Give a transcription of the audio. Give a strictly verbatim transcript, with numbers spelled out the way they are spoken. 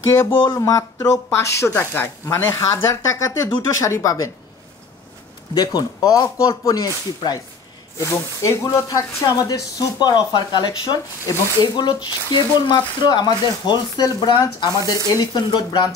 কেবলমাত্র পাঁচশো টাকায়, মানে হাজার টাকাতে দুটো শাড়ি পাবেন। দেখুন অকল্পনীয় একটি প্রাইস। এবং এগুলো থাকছে আমাদের super offer collection, এবং এগুলো কেবলমাত্র আমাদের হোলসেল ব্রাঞ্চ, আমাদের elephant road branch.